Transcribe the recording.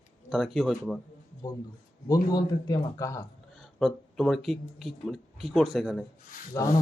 তারা কি হয় তোমার? বন্ধু। বন্ধু বলতে আমার কাহা। তোমার কি কি মানে কি করছে এখানে? জানো।